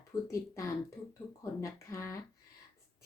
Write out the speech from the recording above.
ผู้ติดตามทุกๆคนนะคะ